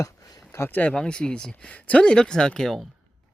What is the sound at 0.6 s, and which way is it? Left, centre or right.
Speech, left.